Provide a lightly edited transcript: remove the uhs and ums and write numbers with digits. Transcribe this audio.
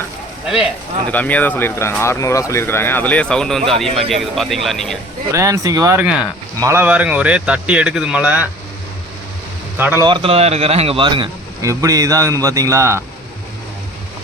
கொஞ்சம் கம்மியாக தான் சொல்லியிருக்கிறாங்க, 600 ரூவா சொல்லியிருக்கிறாங்க. அதுலேயே சவுண்டு வந்து அதிகமாக கேட்குது பார்த்தீங்களா நீங்கள்? ஃப்ரெண்ட்ஸ் இங்கே பாருங்க, மழை பாருங்க, ஒரே தட்டி எடுக்குது மழை. கடல் ஓரத்தில் தான் இருக்கிறேன். இங்கே பாருங்க எப்படி இதாகுதுன்னு பார்த்தீங்களா?